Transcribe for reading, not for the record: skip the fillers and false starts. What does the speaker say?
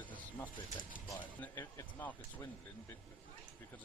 Businesses must be affected by it. If the market's dwindling because